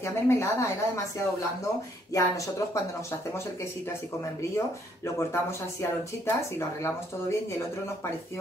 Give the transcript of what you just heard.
Mermelada, era demasiado blando y a nosotros cuando nos hacemos el quesito así con membrillo, lo cortamos así a lonchitas y lo arreglamos todo bien, y el otro nos pareció